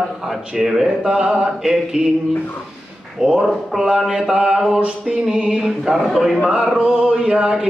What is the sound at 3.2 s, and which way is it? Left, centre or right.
Speech, centre.